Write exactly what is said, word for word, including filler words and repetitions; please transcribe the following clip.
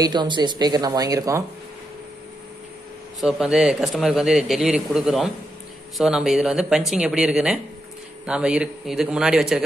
Eight ohms speaker நம்ம வாங்கியிருக்கோம். So இப்போ வந்து கஸ்டமருக்கு வந்து டெலிவரி கொடுக்குறோம். ஸோ நம்ம இதில் வந்து பஞ்சிங் எப்படி இருக்குன்னு நாம் இரு இதுக்கு முன்னாடி வச்சிருக்க.